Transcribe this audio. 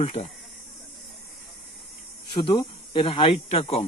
শুধু এর হাইটটা কম।